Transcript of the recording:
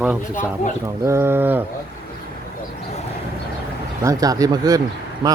2563พี่น้องเด้อ หลังจากที่มาขึ้นมา